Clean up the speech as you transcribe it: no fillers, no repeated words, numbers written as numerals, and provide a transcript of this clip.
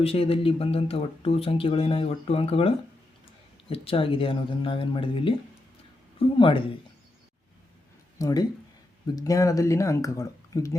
ವಿಷಯದಲ್ಲಿ ಬಂದಂಥ ಒಟ್ಟು ಸಂಖ್ಯೆಗಳೇನಾಗಿ ಒಟ್ಟು ಅಂಕಗಳು ಹೆಚ್ಚಾಗಿದೆ ಅನ್ನೋದನ್ನು ನಾವೇನು ಮಾಡಿದ್ವಿ ಇಲ್ಲಿ? ಪ್ರೂವ್ ಮಾಡಿದ್ವಿ. ನೋಡಿ, ವಿಜ್ಞಾನದಲ್ಲಿನ ಅಂಕಗಳು. ವಿಜ್ಞಾನ.